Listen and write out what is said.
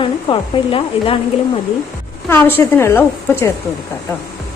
കുഴപ്പമില്ല, ഇതാണെങ്കിലും മതി. ആവശ്യത്തിനുള്ള ഉപ്പ് ചേർത്ത് കൊടുക്കാം കേട്ടോ.